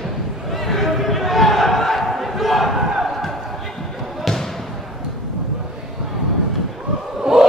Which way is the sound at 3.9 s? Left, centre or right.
Centre.